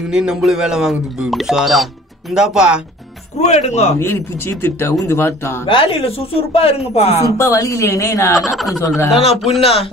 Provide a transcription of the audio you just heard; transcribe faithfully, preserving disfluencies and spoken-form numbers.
நீ நம்மள வேலை வாங்குது உஷாரா. இந்தாப்பா ஸ்க்ரூ எடுங்க. நீ பிச்சி திட்ட உந்து பார்த்தான். வேலையில சுசுறுப்பா இருங்கப்பா. சுசுறுப்பா வலிக்கலையே, நான் என்ன பண்ண சொல்றேன்? நான் புண்ணா.